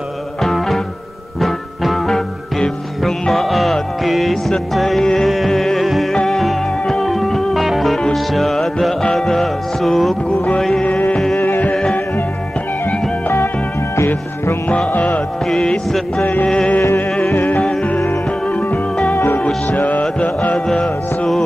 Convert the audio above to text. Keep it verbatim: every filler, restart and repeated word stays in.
Gef xuma aad geysataye, gogoshaada adaa soo gubaye. Gef xuma aad geysataye, gogoshaada adaa soo.